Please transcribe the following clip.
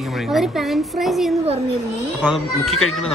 അവർ pan fry ചെയ്യുന്നു പറഞ്ഞിരുന്നു. അപ്പൊ അത് മുക്കി കഴിക്കണത്.